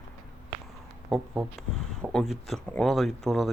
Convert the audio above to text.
Hop hop. O gitti. Orada gitti, orada.